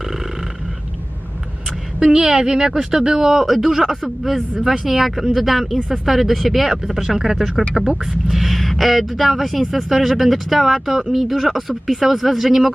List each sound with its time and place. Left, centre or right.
0.0 s burping: centre
2.0 s speech: right
3.2 s speech: centre